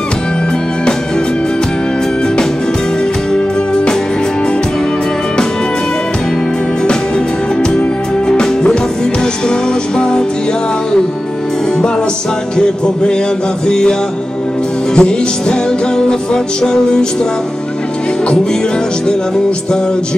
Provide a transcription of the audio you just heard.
E la finestra la sbati alt, ma la sa che pò mé andà via. E i stel gh'han la faccia lustra, come i ragg de la nustalgia.